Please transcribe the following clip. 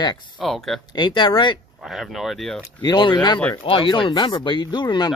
Oh, okay. Ain't that right? I have no idea. You don't remember. Oh, you don't remember, but you do remember.